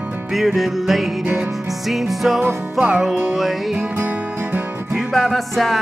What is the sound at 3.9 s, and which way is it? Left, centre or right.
Music, right.